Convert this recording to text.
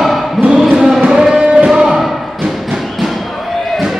Lucha roja.